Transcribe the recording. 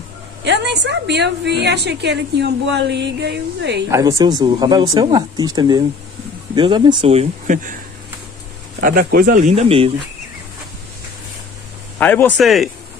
Eu nem sabia, eu vi, achei que ele tinha uma boa liga e usei. Aí você usou. Rapaz, você é um artista mesmo. Deus abençoe. Cada coisa linda mesmo. Aí você.